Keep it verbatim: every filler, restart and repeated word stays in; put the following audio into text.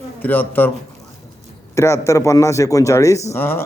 त्र्याहत्तर. त्र्याहत्तर पन्नास एकोणचाळीस. हां.